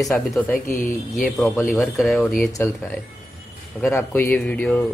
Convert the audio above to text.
साबित होता है कि ये प्रॉपरली वर्क कर रहा है और ये चल रहा है। अगर आपको ये वीडियो